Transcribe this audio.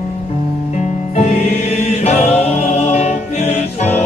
이렇게.